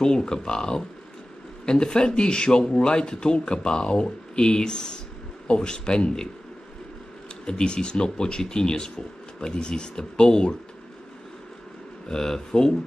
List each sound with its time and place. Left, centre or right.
0.0 s speech: centre
7.4 s speech: left
12.1 s speech: centre